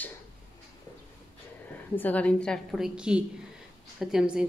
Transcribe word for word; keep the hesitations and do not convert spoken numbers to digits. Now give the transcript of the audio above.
Vamos agora entrar por aqui para termos.